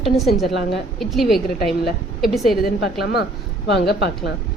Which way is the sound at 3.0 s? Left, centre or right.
Left.